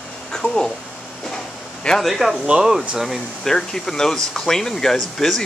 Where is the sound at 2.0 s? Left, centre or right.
Centre.